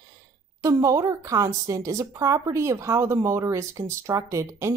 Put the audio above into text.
The motor constant is a property of how the motor is constructed and